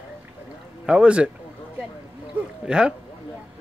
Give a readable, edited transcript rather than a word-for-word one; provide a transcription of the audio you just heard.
How is it? Good. Yeah? Yeah.